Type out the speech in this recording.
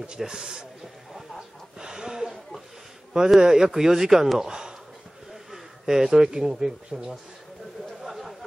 道です。まだ約4時間の、トレッキングを計画しております。